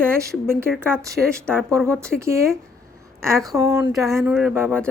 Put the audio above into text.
শেষ, ব্যাংকের কাজ শেষ। তারপর হচ্ছে গিয়ে এখন জাহানুরের বাবা।